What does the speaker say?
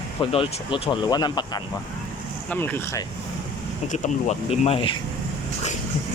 คนโดนรถชนหรือว่านั่นประกันวะ นั่นมันคือใคร มันคือตำรวจหรือไม่